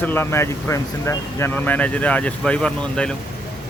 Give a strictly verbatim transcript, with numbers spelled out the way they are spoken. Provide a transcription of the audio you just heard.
ഉള്ള magic ഫ്രെയിംസിന്റെ general manager Rajesh Bhai പറഞ്ഞു, എന്തായാലും.